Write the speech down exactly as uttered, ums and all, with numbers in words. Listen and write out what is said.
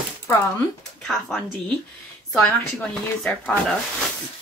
from Kat Von D. So I'm actually going to use their products.